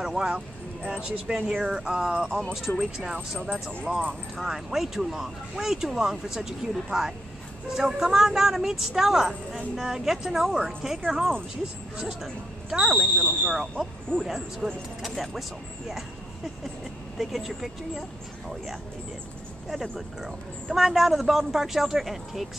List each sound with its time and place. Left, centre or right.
0.0 s speech: centre
1.3 s a woman's voice: centre
3.2 s speech: right
4.4 s a woman's voice: centre
13.5 s speech: centre
17.2 s speech: centre
19.7 s speech: centre